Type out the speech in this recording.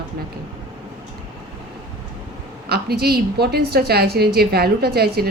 আপনাকে। আপনি যে ইম্পর্টেন্সটা চাইছিলেন, যে ভ্যালুটা চাইছিলেন।